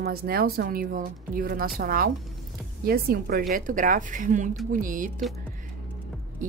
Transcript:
Thomas Nelson, é um livro nacional. E assim, o projeto gráfico é muito bonito.